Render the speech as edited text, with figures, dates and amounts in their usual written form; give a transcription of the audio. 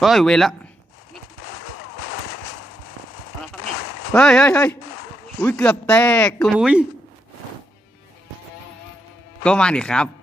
เฮ้ย เวรละ อะไรครับเนี่ย เฮ้ยเฮ้ยเฮ้ยอุ้ยเกือบแตกอุ้ย ก็มาดิครับ